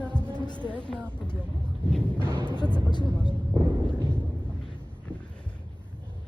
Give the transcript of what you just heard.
Зараз будемо стояти на підйомах. Тому що це дуже важливо.